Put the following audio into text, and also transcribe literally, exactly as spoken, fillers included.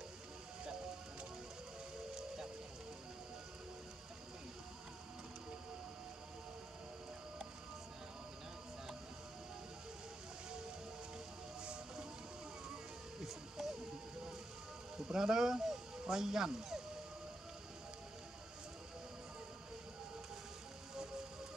To brother Ryan.